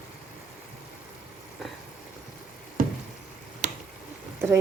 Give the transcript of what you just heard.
ഇത്രയും.